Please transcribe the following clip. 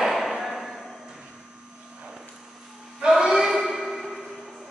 Kawin.